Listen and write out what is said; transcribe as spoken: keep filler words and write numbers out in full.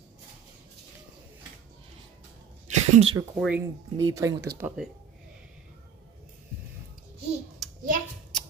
I'm just recording me playing with this puppet. Yeah.